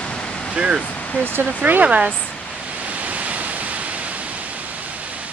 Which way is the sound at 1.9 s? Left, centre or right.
Right.